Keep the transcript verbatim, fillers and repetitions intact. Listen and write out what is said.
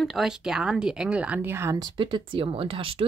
Nehmt euch gern die Engel an die Hand, bittet sie um Unterstützung.